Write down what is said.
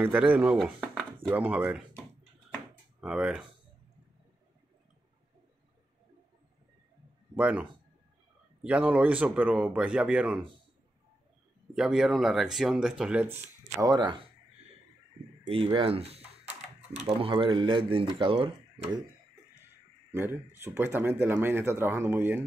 Conectaré de nuevo y vamos a ver. A ver. Bueno, ya no lo hizo, pero pues ya vieron. Ya vieron la reacción de estos LEDs. Ahora, y vean, vamos a ver el LED de indicador. ¿Eh? Miren, supuestamente la main está trabajando muy bien.